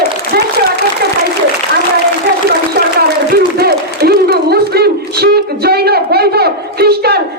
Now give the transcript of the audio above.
দেশ সেবা করতে চাইছে। আমরা এই ফ্যাসিবাদী সরকারের বিরুদ্ধে হিন্দু, মুসলিম, শিখ, জৈন, বৌদ্ধ, খ্রিস্টান।